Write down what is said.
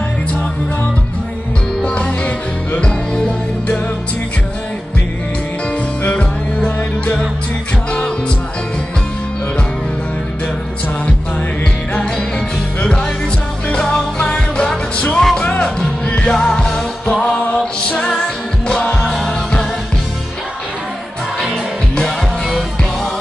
ที่ทำให้เราต้องเปลี่ยนไป อะไรอะไรเดิมที่เคยมี อะไรอะไรเดิมที่เข้าใจ อะไรอะไรเดิมจากไปไหน อะไรที่ทำให้เราไม่รักกันชูมืออย่า บอกฉันว่า มัน อย่า บอก